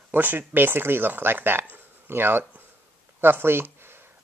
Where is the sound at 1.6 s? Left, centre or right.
Right.